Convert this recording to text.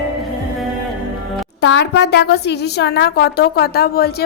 তারপর দেখো সিরিসোনা কত কথা বলছে।